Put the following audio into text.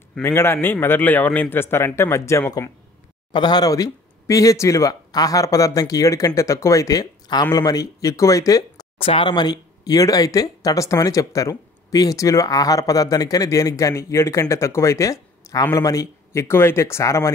మింగడాన్ని మెదడులో ఎవరు నియంత్రిస్తారంటే మధ్యముఖం. 16వది, pH విలువ ఆహార పదార్థంకి 7 కంటే తక్కువైతే ఆమ్లమని, ఎక్కువైతే క్షారమని, 7 అయితే తటస్థమని చెప్తారు. pH విలువ ఆహార పదార్థానికి కానీ దేనికి కానీ 7 కంటే తక్కువైతే ఆమ్లమని, ఎక్కువైతే క్షారమని.